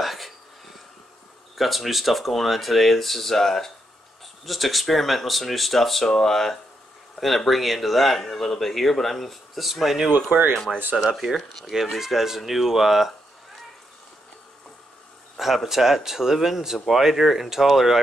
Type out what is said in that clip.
Got some new stuff going on today. This is just experimenting with some new stuff, so I'm going to bring you into that in a little bit here. But this is my new aquarium I set up here. I gave these guys a new habitat to live in. It's wider and taller. I